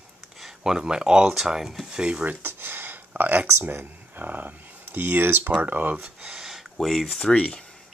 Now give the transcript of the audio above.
One of my all-time favorite X-Men. He is part of Wave 3.